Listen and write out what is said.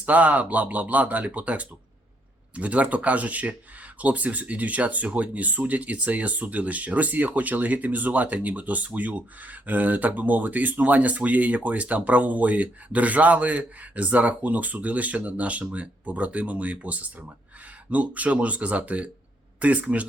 Бла бла бла, далі по тексту. Відверто кажучи, хлопців і дівчат сьогодні судять, і це є судилище. Росія хоче легітимізувати нібито свою, так би мовити, існування своєї якоїсь там правової держави за рахунок судилища над нашими побратимами і посестрами. Ну, що я можу сказати? Тиск між.